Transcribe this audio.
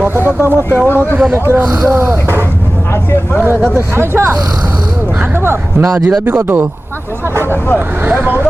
কথাটা তো আমার তেমন হতে পারে কিরম যা মানে একাতে। না, জিলাপি কত? 560 টাকা।